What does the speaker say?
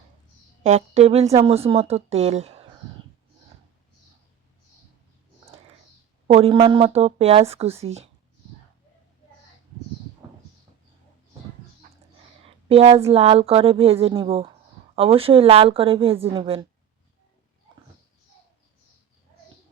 1 table চামচ মতো তেল, পরিমাণ মতো পেঁয়াজ কুচি। পেঁয়াজ লাল করে ভেজে নিব, অবশ্যই লাল করে ভেজে নেবেন।